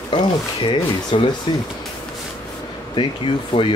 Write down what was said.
Okay, so let's see. Thank you for your